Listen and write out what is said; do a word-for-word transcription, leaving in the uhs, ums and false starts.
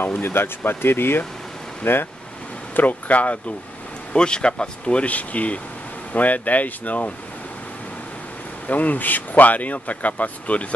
Unidade de bateria, né? Trocado os capacitores, que não é dez não, é uns quarenta capacitores.